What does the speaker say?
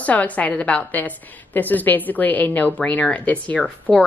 So excited about this. This was basically a no-brainer this year for